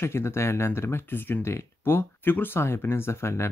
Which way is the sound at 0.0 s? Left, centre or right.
Left.